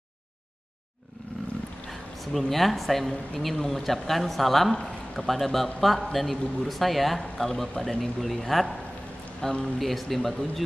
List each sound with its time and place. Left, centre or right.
1.9 s speech: centre
9.4 s speech: centre
9.8 s speech: centre